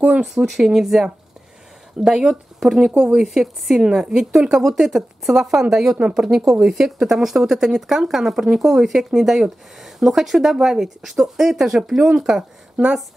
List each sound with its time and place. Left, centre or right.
0.0 s a sound: right
0.3 s speech: centre
2.9 s speech: right
3.2 s speech: centre